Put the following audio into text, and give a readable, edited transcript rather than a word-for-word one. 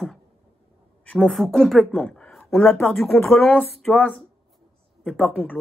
Je m'en fous complètement. On a perdu contre Lens, tu vois, mais pas contre